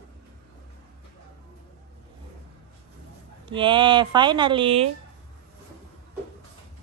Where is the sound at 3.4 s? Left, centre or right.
Centre.